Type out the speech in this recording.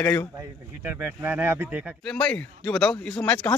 लगा यो? भाई heater batsman है, अभी देखा। प्रेम भाई जो बताओ, इस मैच कहाँ?